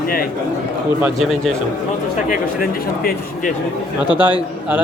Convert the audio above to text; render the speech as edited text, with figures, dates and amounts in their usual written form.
Mniej. Kurwa, 90. No coś takiego, 75, 80. No to daj, ale.